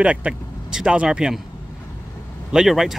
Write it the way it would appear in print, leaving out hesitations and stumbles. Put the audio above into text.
Like 2,000 RPM. Let your right